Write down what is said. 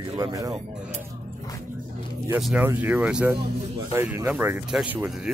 You can let me know. Yes, no, did you hear what I said? If I had your number, I could text you what the deal.